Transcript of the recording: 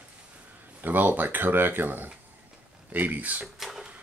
Developed by Kodak in the 80s.